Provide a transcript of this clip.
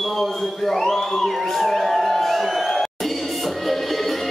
Noise if y'all rockin' with the sound of that shit.